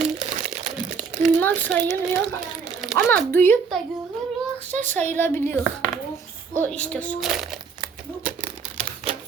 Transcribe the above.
Duymak sayılmıyor. Ama duyup da görürlerse sayılabiliyor. O işte.